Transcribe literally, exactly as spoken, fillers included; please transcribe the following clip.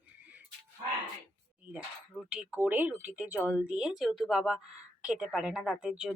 এই দেখো, রুটি করে রুটিতে জল দিয়ে, যেহেতু বাবা খেতে পারে না দাঁতের জন্য।